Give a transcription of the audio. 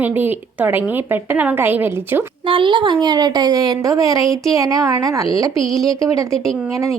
വേണ്ടി തുടങ്ങി. പെട്ടെന്ന് അവൻ കൈ വലിച്ചു. നല്ല ഭംഗിയാണ് കേട്ടോ ഇത്. എന്തോ വെറൈറ്റി ഇനമാണ്. നല്ല പീലിയൊക്കെ വിടർത്തിയിട്ട് ഇങ്ങനെ.